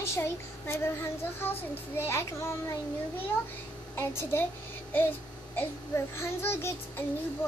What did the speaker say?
Show you my Rapunzel house, and today I come on my new video, and today is Rapunzel gets a new boy.